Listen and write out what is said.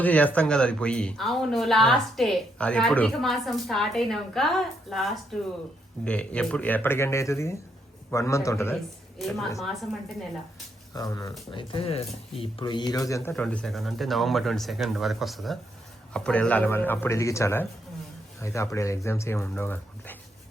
చేస్తాం కదా అది పొయ్యి. అవును, లాస్ట్ డే. అది ఎప్పుడు? కార్తీక మాసం స్టార్ట్ అయినాక లాస్ట్ డే ఎప్పుడు, ఎప్పటికి ఎండ్ అవుతుంది? 1 మంత్ ఉంటుందా? ఏ మాసం అంటే నెల. అవును. అయితే ఇప్పుడు ఈ రోజు ఎంత? 22 అంటే నవంబర్ 22 వరకు వస్తుందా? అప్పుడు వెళ్ళాలి మళ్ళీ, అప్పుడు వెలిగించాలా? అయితే అప్పుడు ఎగ్జామ్స్ ఏమి ఉండవు అనుకుంటా.